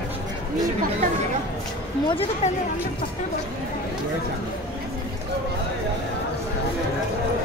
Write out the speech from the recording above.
ये पत्थर मुझे तो पहले अंदर पत्थर।